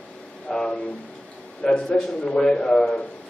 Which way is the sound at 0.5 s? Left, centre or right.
Centre.